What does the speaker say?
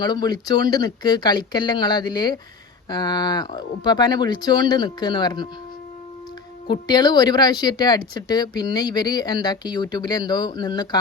നിങ്ങളും വിളിച്ചുകൊണ്ട് നിൽക്ക്, കളിക്കല്ല നിങ്ങളതിൽ, ഉപ്പാപ്പാനെ വിളിച്ചുകൊണ്ട് നിൽക്കുമെന്ന് പറഞ്ഞു. കുട്ടികൾ ഒരു പ്രാവശ്യമായിട്ട് അടിച്ചിട്ട് പിന്നെ ഇവർ എന്താക്കി, യൂട്യൂബിൽ എന്തോ നിന്ന്.